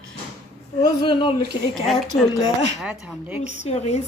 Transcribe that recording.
Revenons للكعكات ولا الكعكات هامليك. وال cerises.